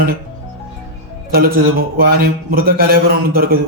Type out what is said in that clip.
తలచుదుము. వాని మృత కళేబరము దొరకదు.